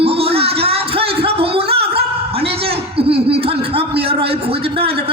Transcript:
มึงหัวหน้าใช่ไหม ใช่ครับผมหัวหน้าครับ มานี่สิ ท่านครับมีอะไรคุยกันได้นะครับ